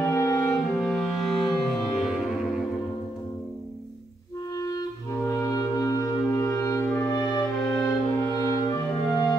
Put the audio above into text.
(no speech)